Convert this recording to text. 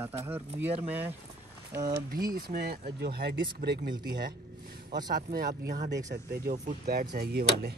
आता है। रियर में भी इसमें जो है डिस्क ब्रेक मिलती है और साथ में आप यहाँ देख सकते हैं जो फुट पैड्स है ये वाले।